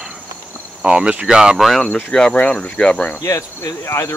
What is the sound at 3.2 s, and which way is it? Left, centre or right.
Speech, left.